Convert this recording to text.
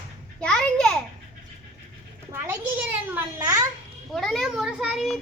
யாருங்க? வழங்குகிறேன் மன்னா. உடனே முரசு.